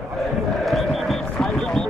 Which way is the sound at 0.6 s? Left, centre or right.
Centre.